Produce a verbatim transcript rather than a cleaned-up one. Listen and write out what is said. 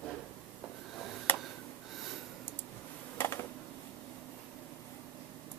(no speech)